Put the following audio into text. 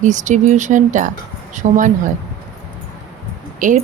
ডিস্ট্রিবিউশনটা সমান হয়। এর।